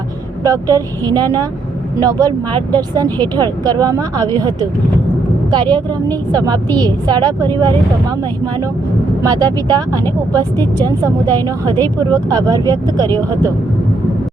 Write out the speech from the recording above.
Doctor હિનાના Nobel માર્ગદર્શન હેઠળ કરવામાં આવ્યું હતું. કાર્યક્રમની સમાપ્તિએ શાળા પરિવારે તમામ મહેમાનો, માતા પિતા અને ઉપસ્થિત જનસમુદાયનો હૃદયપૂર્વક આભાર વ્યક્ત કર્યો હતો.